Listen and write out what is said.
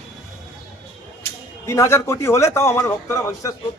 3000 কোটি হলে তাও আমার ভক্তরা বিশ্বাস করত।